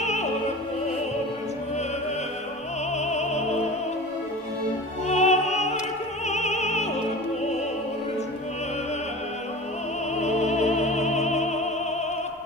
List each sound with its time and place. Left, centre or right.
0.0 s opera: left
3.0 s music: left
5.0 s music: left
6.2 s opera: left
10.1 s music: left